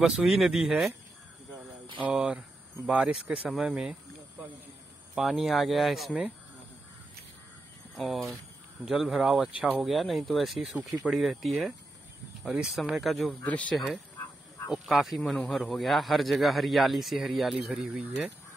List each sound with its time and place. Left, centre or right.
0.0 s speech: centre
1.6 s speech: right
5.1 s speech: centre
8.0 s speech: centre
9.5 s speech: centre
9.8 s speech: centre
13.3 s speech: left
14.7 s speech: centre
17.6 s speech: centre